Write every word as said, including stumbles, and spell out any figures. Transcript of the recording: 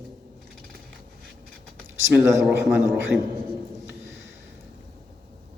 Bismillahirrahmanirrahim.